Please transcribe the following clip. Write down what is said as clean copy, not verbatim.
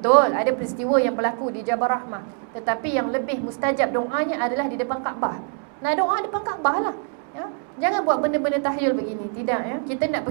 Betul, ada peristiwa yang berlaku di Jabal Rahmah. Tetapi yang lebih mustajab doanya adalah di depan Kaabah. Nak doa depan Kaabah lah. Ya? Jangan buat benda-benda tahyul begini. Tidak ya. Kita nak